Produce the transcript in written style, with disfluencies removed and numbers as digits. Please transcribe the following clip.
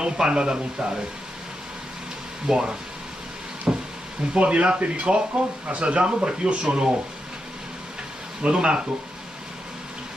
Un panda da montare. Buona. Un po' di latte di cocco, assaggiamo perché io sono... vado matto.